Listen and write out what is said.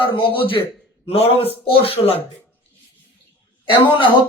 মগজের নরম স্পর্শ লাগবে। এমন আহত।